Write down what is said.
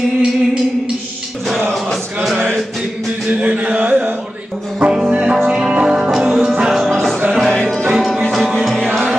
Maskara ettin bizi dünyaya. Binlerce yıl boyunca Maskara ettin bizi dünyaya.